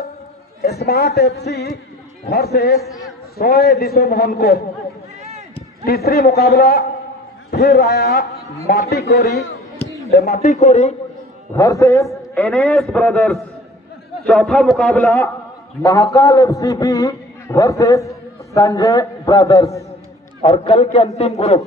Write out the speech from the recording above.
Smart FC versus 100 Disom होनको। तीसरी मुकाबला फिर आया माटीकोरी versus NS brothers. चौथा मुकाबला Mahakal FC B versus Sanjay brothers. और कल के अंतिम ग्रुप।